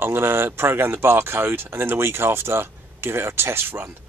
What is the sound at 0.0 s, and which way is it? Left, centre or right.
Speech, right.